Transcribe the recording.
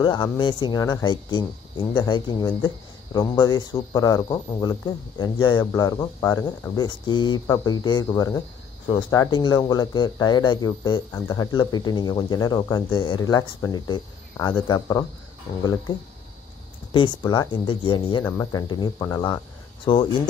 ஒரு அமேசிங்கான ஹைக்கிங். இந்த ஹைக்கிங் வந்து ரொம்பவே சூப்பராக இருக்கும், உங்களுக்கு என்ஜாயபிளாக இருக்கும். பாருங்கள், அப்படியே ஸ்டீப்பாக போய்கிட்டே இருக்கு பாருங்கள். ஸோ ஸ்டார்டிங்கில் உங்களுக்கு டயர்டாக்கி விட்டு அந்த ஹட்டில் போய்ட்டு நீங்கள் கொஞ்சம் நேரம் உட்காந்து ரிலாக்ஸ் பண்ணிவிட்டு அதுக்கப்புறம் உங்களுக்கு பீஸ்ஃபுல்லாக இந்த ஜேர்னியை நம்ம கண்டினியூ பண்ணலாம். ஸோ இந்த